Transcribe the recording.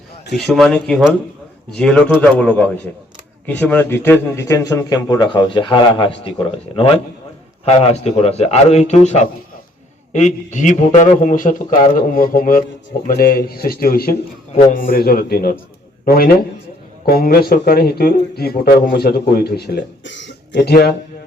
কিছুমানে কি হ'ল, জেলতো যাব লগা হৈছে, কিছুমানে ডিটেনশ্যন কেম্পত ৰখা হৈছে, হাৰাশাস্তি কৰা হৈছে, নহয়, হাৰাশাস্তি কৰা হৈছে। আৰু এইটোও চাওক, এই ডি ভোটাৰৰ সমস্যাটো কাৰ সময়ত মানে সৃষ্টি হৈছিল? কংগ্ৰেছৰ দিনত, নহয়নে? কংগ্ৰেছ চৰকাৰে সেইটো ডি ভোটাৰ সমস্যাটো কৰি থৈছিলে। এতিয়া।